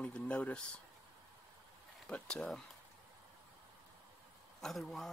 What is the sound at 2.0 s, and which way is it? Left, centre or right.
Speech, centre.